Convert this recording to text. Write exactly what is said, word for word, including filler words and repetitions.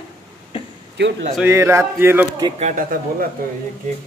Cute लग। सो ये रात ये लोग केक काटा था बोला, तो ये केक।